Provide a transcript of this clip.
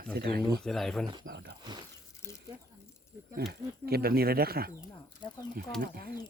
เสียดาย จะได้เพิ่น เอาดอก เก็บแบบนี้เลยเด้อค่ะ แล้วก็มาก่อทั้งนี้